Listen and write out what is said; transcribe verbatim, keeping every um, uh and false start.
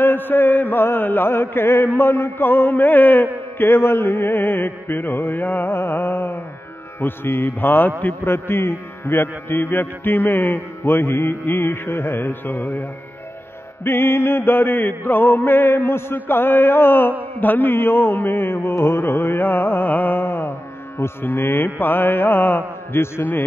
जैसे माला के मनकों में केवल एक पिरोया, उसी भांति प्रति व्यक्ति व्यक्ति में वही ईश है सोया। दीन दरिद्रों में मुस्काया, धनियों में वो रोया। उसने पाया जिसने।